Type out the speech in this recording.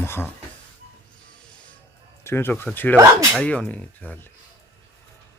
చూపించు ఒకసారి చీడ. అయ్యో నీ చాలు.